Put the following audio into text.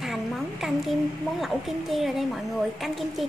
Thành món lẩu kim chi rồi đây mọi người. Canh kim chi.